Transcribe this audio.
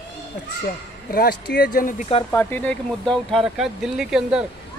अच्छा, राष्ट्रीय जन अधिकार पार्टी ने एक मुद्दा उठा रखा है दिल्ली के अंदर।